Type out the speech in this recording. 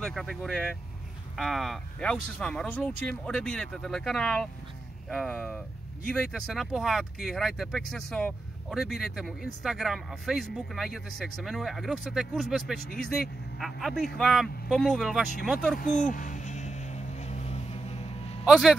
Kategorie. A já už se s váma rozloučím, odebírejte tenhle kanál, dívejte se na pohádky, hrajte Pexeso, odebírejte mu Instagram a Facebook, najděte si, jak se jmenuje, a kdo chcete kurz bezpečné jízdy a abych vám pomluvil vaši motorku, ozvěte.